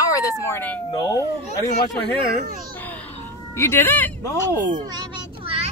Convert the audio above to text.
This morning. No, I didn't wash my hair. You didn't? No.